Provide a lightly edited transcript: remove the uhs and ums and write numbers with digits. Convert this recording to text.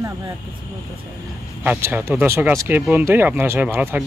না ভাই, আর কিছু বলতে চাই না। আচ্ছা, তো দর্শক আজকে এই পর্যন্তই। আপনারা সবাই ভালো থাকবেন।